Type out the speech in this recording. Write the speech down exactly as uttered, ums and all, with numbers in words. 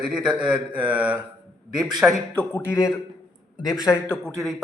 এটা দেব সাহিত্য কুটিরের দেব সাহিত্য কুটির এই।